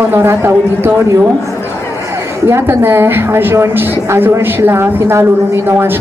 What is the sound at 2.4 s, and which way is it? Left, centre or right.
A woman's voice, right.